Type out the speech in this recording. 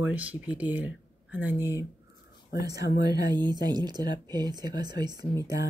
5월 11일 하나님, 오늘 사무엘하 2장 1절 앞에 제가 서 있습니다.